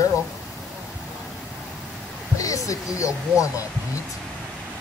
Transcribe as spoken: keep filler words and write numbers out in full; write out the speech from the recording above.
Barrel. Basically a warm-up heat.